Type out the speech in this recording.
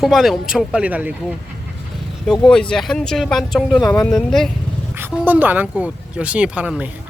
초반에 엄청 빨리 달리고 요거 이제 한 줄 반 정도 남았는데 한 번도 안 앉고 열심히 팔았네.